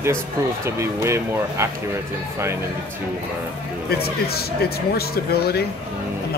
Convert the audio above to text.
This proved to be way more accurate in finding the tumor. It's more stability, and the